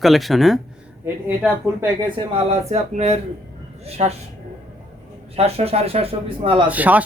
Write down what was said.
Collection, হ্যাঁ। এটা ফুল প্যাকেজে মাল আছে আপনার 700 750 পিস মাল আছে।